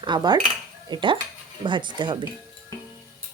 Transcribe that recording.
আবার এটা ভাজতে হবে।